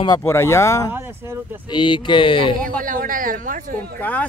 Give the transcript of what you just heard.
Bomba por allá. Y que llegó la hora de almuerzo. Con